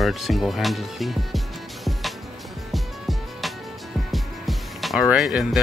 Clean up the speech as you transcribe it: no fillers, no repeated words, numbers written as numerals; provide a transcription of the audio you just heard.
Single-handedly. Alright, and there.